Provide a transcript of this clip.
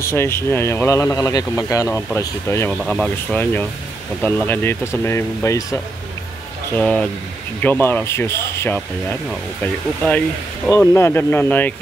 Size niya, ayan. Wala lang nakalagay kung magkano ang price dito. Ayan, baka magustuhan nyo. Punta lang kayo dito sa may Baysa. Sa Jomar Shoes Shop. Ayan, ukay ukay. Oh, another na Nike.